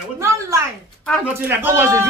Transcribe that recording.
No lie. Ah, nothing like go watch the.